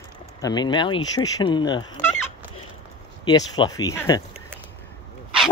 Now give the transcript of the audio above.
I mean, malnutrition. Yes, Fluffy.